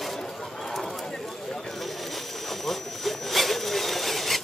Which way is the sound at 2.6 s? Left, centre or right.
Centre.